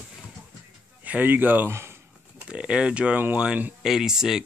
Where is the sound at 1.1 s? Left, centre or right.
Right.